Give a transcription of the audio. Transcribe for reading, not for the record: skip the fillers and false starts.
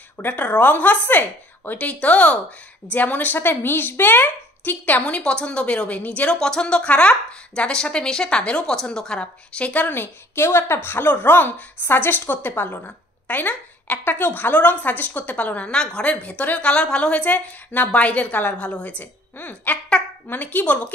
ওটা একটা রং হচ্ছে, ওইটাই তো, যেমনের সাথে মিশবে ঠিক তেমনই পছন্দ বেরোবে। নিজেরও পছন্দ খারাপ, যাদের সাথে মেশে তাদেরও পছন্দ খারাপ। সেই কারণে কেউ একটা ভালো রং সাজেস্ট করতে পারলো না, তাই না? একটা কেউ ভালো রং সাজেস্ট করতে পারলো না, না ঘরের ভেতরের কালার ভালো হয়েছে, না বাইরের কালার ভালো হয়েছে। একটা মানে কি বলবো।